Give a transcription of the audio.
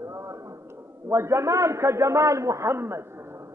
وجمال كجمال محمد.